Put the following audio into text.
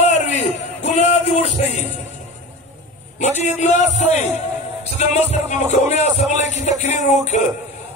وي، ګناه دې وښیي. مجید ناست دی چې د مصر په قومي اسمبلۍ کې تقریر وکړ.